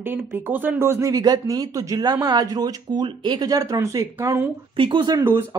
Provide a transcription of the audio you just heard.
Precaution ડોઝની વિગતની તો જિલ્લામાં આજરોજ કુલ 1391 પ્રિકોશન ડોઝ.